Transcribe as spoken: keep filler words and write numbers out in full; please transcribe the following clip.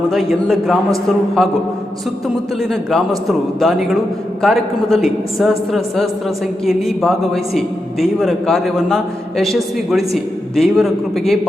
ಎಲ್ಲ ಗ್ರಾಮಸ್ಥರು ಹಾಗೂ ಸುತ್ತಮುತ್ತಲಿನ ಗ್ರಾಮಸ್ಥರು, ದಾನಿಗಳು ಕಾರ್ಯಕ್ರಮದಲ್ಲಿ ಸಹಸ್ರ ಸಹಸ್ರ ಸಂಖ್ಯೆಯಲ್ಲಿ ಭಾಗವಹಿಸಿ ದೇವರ ಕಾರ್ಯವನ್ನು ಯಶಸ್ವಿಗೊಳಿಸಿ ದೇವರ ಕೃಪೆಗೆ.